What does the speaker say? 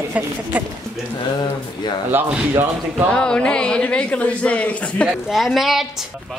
Ja. Alarm die aan. Oh nee, de winkel is dicht. Damn it.